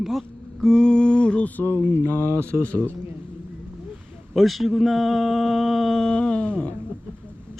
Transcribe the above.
밖으로 썩 나서서 얼씨구나.